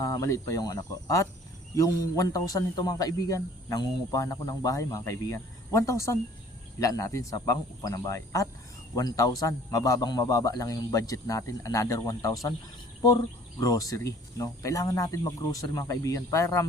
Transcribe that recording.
Maliit pa yung anak ko. At yung 1,000 nito, mga kaibigan, nangungupahan ako ng bahay, mga kaibigan. 1,000 ilaan natin sa pang-upa ng bahay. At 1,000, mababang mababa lang yung budget natin. Another 1,000 for grocery, no? Kailangan natin mag-grocery, mga kaibigan, para